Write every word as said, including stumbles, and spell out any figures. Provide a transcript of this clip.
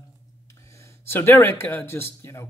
So Derek uh, just, you know,